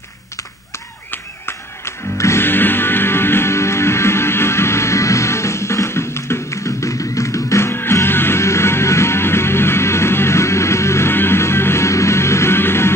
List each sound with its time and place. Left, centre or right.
1.1 s music: left
2.4 s music: left